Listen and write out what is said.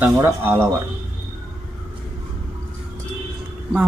కూడా all over. మా.